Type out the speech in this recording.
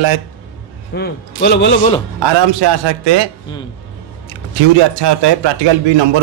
बोलो बोलो बोलो। आराम से आ सकते हैं। थ्योरी अच्छा होता है, प्रैक्टिकल भी नंबर।